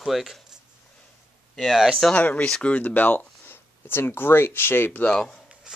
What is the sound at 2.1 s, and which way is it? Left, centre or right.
Speech, left.